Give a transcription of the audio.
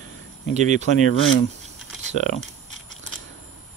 and give you plenty of room. So.